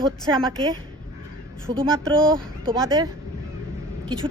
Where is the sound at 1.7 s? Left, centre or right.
Centre.